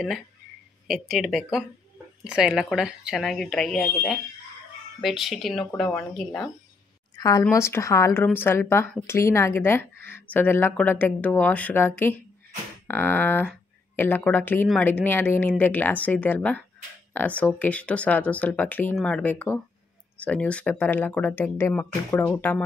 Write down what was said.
ಅದನ್ನು ಎತ್ತಿಡಬೇಕು. ಸೊ ಎಲ್ಲ ಕೂಡ ಚೆನ್ನಾಗಿ ಡ್ರೈ ಆಗಿದೆ. ಬೆಡ್ಶೀಟ್ ಇನ್ನೂ ಕೂಡ ಒಣಗಿಲ್ಲ. ಆಲ್ಮೋಸ್ಟ್ ಹಾಲ್ ರೂಮ್ ಸ್ವಲ್ಪ ಕ್ಲೀನ್ ಆಗಿದೆ. ಸೊ ಅದೆಲ್ಲ ಕೂಡ ತೆಗೆದು ವಾಶ್ಗೆ ಹಾಕಿ ಎಲ್ಲ ಕೂಡ ಕ್ಲೀನ್ ಮಾಡಿದ್ದೀನಿ. ಅದೇನು ಹಿಂದೆ ಗ್ಲಾಸ್ ಇದೆ ಅಲ್ವಾ ಸೋಕೆಷ್ಟು, ಸೊ ಅದು ಸ್ವಲ್ಪ ಕ್ಲೀನ್ ಮಾಡಬೇಕು. ಸೊ ನ್ಯೂಸ್ ಪೇಪರೆಲ್ಲ ಕೂಡ ತೆಗೆದೆ, ಮಕ್ಕಳು ಕೂಡ ಊಟ.